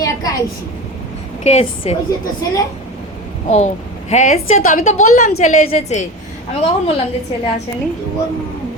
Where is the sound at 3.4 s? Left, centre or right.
Left.